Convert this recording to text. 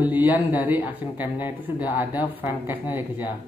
Belian dari action camnya itu sudah ada frame case-nya ya guys ya.